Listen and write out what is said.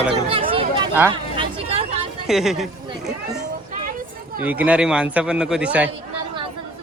लागेल. हा, विकणारी माणसं पण नको दिसाय.